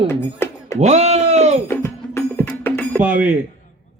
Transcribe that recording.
वो पावे.